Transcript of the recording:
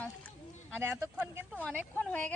আর এতক্ষণ কিন্তু অনেকক্ষণ হয়ে গেছে।